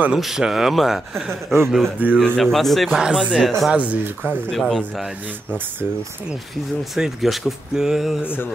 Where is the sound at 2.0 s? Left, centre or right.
Right.